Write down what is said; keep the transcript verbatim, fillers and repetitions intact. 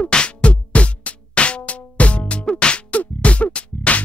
(no speech)